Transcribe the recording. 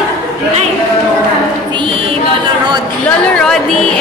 Ay, si Lolo Rodi. Lolo Rodi.